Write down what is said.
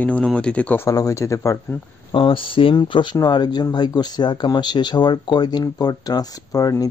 বিনা অনুমতিতে কফালা হয়ে যেতে পারবেন। সেম প্রশ্ন আরেকজন ভাই করছে, আকামা শেষ হওয়ার কয়দিন পর ট্রান্সফার।